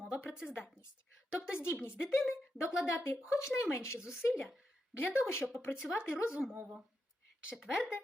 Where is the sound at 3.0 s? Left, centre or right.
Left.